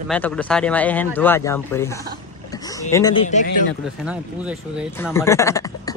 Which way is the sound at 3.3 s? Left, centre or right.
Left.